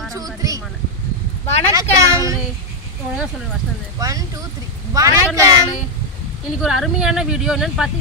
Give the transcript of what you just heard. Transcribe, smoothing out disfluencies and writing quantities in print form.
2 3. வணக்கம். ஒழுங்கா சொல்லு ஃபர்ஸ்ட் வந்து. 1 2 3. வணக்கம். இன்னைக்கு ஒரு அருமையான வீடியோ என்னன்னு.